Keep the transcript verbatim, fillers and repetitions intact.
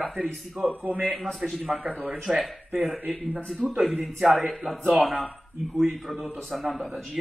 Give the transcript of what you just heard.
Caratteristico come una specie di marcatore, cioè per eh, innanzitutto evidenziare la zona in cui il prodotto sta andando ad agire.